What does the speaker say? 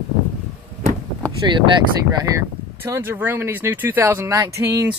Show you the back seat right here. Tons of room in these new 2019s.